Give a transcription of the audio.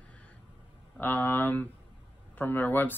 From their website.